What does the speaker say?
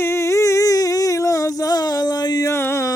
জ্বালাইয়া।